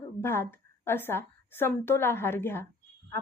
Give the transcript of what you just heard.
भात असा समतोल आहार घ्या.